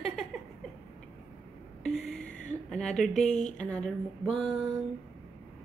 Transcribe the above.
Another day, another mukbang.